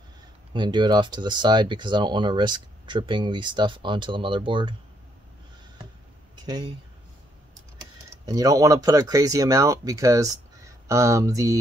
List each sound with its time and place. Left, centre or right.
0.5 s speech: centre
6.3 s a sound: centre
8.3 s speech: centre